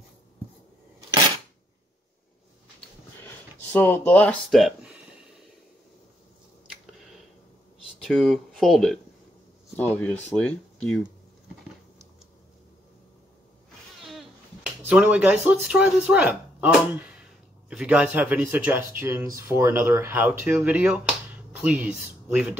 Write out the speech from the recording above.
So the last step is to fold it. Obviously, you. So anyway, guys, let's try this wrap. If you guys have any suggestions for another how-to video, please leave it